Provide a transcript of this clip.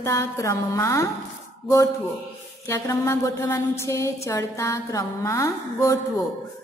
ક્રમમાં ગોઠવો. કયા ક્રમમાં ગોઠવવાનું છે? ચડતા ક્રમમાં ગોઠવો.